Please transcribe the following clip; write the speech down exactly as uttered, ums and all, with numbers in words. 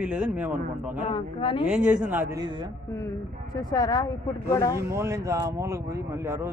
లేదని మేము అనుకుంటాం, కానీ ఏం చేసింది నాకు తెలియదు. చూసారా ఇప్పుడు కూడా ఈ మూల నుంచి ఆ మూలకు పోయి మళ్ళీ ఆ రోజు.